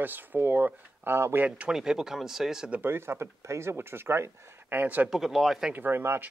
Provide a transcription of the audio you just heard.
Us for we had 20 people come and see us at the booth up at Pisa, which was great. And so Book It Live, thank you very much.